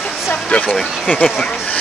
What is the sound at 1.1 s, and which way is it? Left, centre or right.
Speech, left.